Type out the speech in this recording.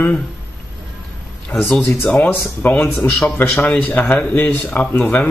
So sieht's aus. Bei uns im Shop wahrscheinlich erhältlich ab November.